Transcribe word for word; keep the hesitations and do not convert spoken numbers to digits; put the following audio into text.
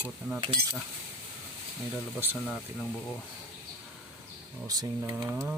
Put na natin siya. May lalabas na natin ang buo. Using na.